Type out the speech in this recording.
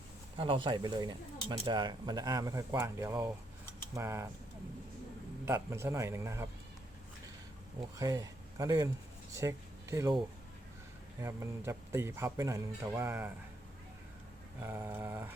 ถ้าเราใส่ไปเลยเนี่ย มันจะอ้าไม่ค่อยกว้าง เดี๋ยวเรา มา ดัดมันสักหน่อยหนึ่งนะครับ โอเคก่อนอื่นเช็คที่รู นะครับ มันจะตีพับไปหน่อยหนึ่งแต่ว่า